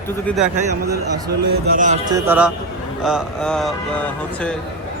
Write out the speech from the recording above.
একটু যদি দেখাই, আমাদের আসলে যারা আসছে তারা হচ্ছে।